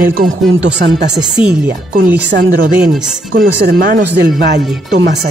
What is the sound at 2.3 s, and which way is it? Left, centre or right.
Speech, right.